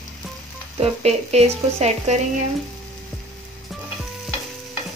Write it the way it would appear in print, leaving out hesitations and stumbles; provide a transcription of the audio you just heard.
तो पेस्ट को सेट करेंगे हम।